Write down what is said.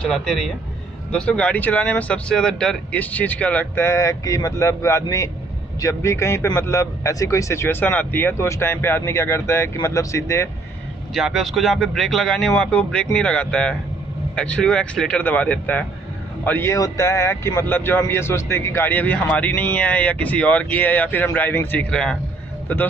चलाते रहिए। दोस्तों गाड़ी चलाने में सबसे ज़्यादा डर इस चीज़ का लगता है कि मतलब आदमी जब भी कहीं पे मतलब ऐसी कोई सिचुएशन आती है तो उस टाइम पे आदमी क्या करता है कि मतलब सीधे जहाँ पे उसको जहाँ पे ब्रेक लगानी है वहाँ पे वो ब्रेक नहीं लगाता है, एक्चुअली वो एक्सलेटर दबा देता है। और ये होता है कि मतलब जो हम ये सोचते हैं कि गाड़ी अभी हमारी नहीं है या किसी और की है या फिर हम ड्राइविंग सीख रहे हैं। तो दोस्तों।